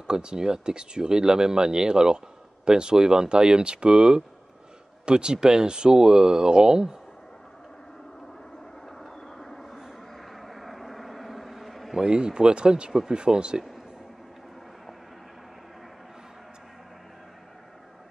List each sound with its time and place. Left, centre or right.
0.0 s speech: right
8.8 s vehicle: centre
12.0 s speech: centre